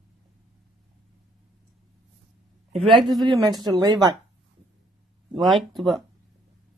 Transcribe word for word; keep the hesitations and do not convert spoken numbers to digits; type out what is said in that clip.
If you like this video, make sure to leave a like the button.